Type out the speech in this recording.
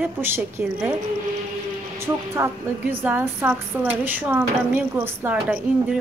Bu şekilde. Çok tatlı, güzel saksıları şu anda Migros'larda indirim.